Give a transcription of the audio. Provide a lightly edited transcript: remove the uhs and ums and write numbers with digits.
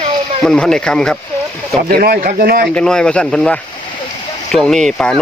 มันบ่ทันได้ค่ำครับ ค่ำจักหน่อย ค่ำจักหน่อย ค่ำจักหน่อยว่าซั่นเพิ่นว่า ช่วงนี้ปลา